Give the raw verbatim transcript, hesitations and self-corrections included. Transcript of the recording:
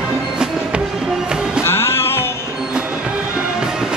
Ow.